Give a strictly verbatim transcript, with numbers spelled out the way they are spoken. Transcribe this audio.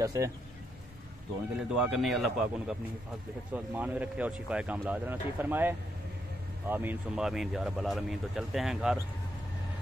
से तो उनके लिए दुआ करनी है, अल्लाह पाक उनको अपनी हिफाज़त हिफ्ज़ अमान में रखे और शिफ़ाए कामिला नसीब फरमाए। आमीन सुम्मा आमीन या रब्बल आलमीन। तो चलते हैं घर।